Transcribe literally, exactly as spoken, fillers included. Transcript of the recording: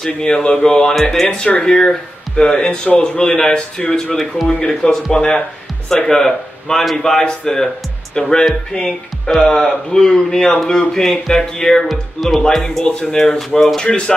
Insignia logo on it. The insert here, the insole is really nice too. It's really cool. We can get a close-up on that. It's like a Miami Vice, the, the red, pink, uh, blue, neon blue, pink Nike Air with little lightning bolts in there as well. True to size.